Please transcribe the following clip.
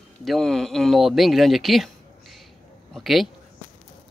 Deu um nó bem grande aqui, ok?